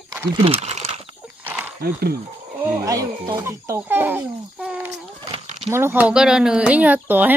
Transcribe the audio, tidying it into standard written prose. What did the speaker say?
Mà nó hầu cái đó nữa ít nhớ tuổi.